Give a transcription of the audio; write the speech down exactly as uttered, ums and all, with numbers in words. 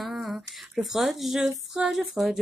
Je frotte, je frotte, je frotte.